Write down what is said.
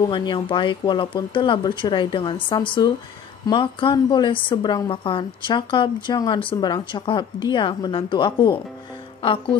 Hubungan yang baik walaupun telah bercerai dengan Syamsul. Makan boleh seberang makan, cakap jangan sembarang cakap, dia menantu aku. Aku.